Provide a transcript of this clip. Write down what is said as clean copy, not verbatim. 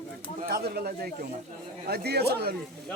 কাজের বেলায় যায় কেউ না, আর দিয়ে চলে যাবি।